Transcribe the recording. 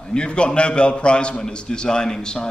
And you've got Nobel Prize winners designing